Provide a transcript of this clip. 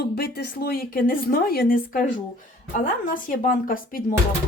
Бити слоїки не знаю, не скажу. Але в нас є банка з-під молока.